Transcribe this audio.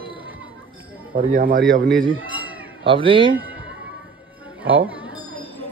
और ये हमारी अवनी जी, अवनी आओ।